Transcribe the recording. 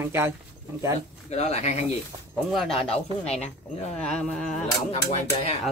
Hang chơi, hang trên. Cái đó là hang hang gì? Cũng đổ xuống này nè, cũng ổng tham quan chơi ha.